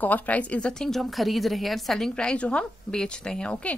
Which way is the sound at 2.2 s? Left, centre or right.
Centre.